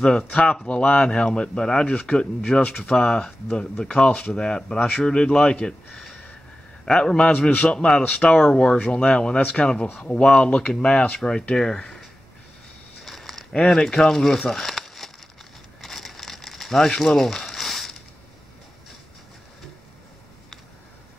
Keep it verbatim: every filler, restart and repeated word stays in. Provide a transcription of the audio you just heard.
The top of the line helmet, but I just couldn't justify the, the cost of that, but I sure did like it. That reminds me of something out of Star Wars on that one. That's kind of a, a wild looking mask right there. And it comes with a nice little